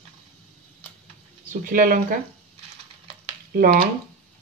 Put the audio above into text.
ଶୁଖିଲା ଲଙ୍କା, ଲଙ୍ଗ।